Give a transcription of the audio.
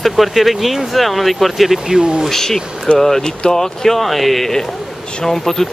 Il quartiere Ginza è uno dei quartieri più chic di Tokyo e ci sono un po' tutti